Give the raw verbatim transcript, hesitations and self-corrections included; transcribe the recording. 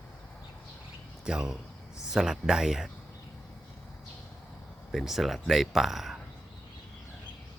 เจ้าสลัดไดฮะ เป็นสลัดไดป่า